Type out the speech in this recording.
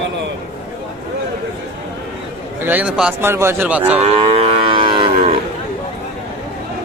এগুলা কিন্তু 5 মাস বয়সের বাচ্চা হবে।